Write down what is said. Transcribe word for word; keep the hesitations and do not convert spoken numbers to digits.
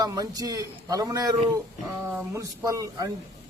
మంచి పలమనేరు ఆ, municipal and.